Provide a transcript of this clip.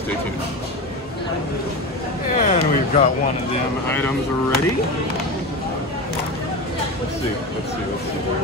Stay tuned. And we've got one of them items ready. Let's see.